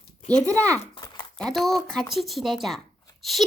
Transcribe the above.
얘들아, 나도 같이 지내자.